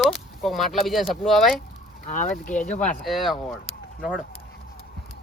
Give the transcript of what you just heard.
કોક માટલા બીજા સપનું આવે. આવે તો કહેજો પાછા. એ હોડ હોડ.